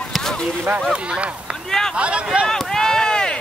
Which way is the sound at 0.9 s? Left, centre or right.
Right.